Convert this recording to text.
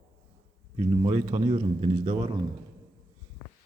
Bir numarayı tanıyorum. Denizde var onlar.